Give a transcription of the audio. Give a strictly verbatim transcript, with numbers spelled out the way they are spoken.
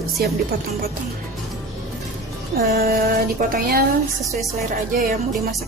Siap dipotong-potong. E, dipotongnya sesuai selera aja ya, mau dimasak.